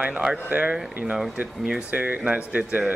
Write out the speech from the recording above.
Fine art there, you know, did music, and I did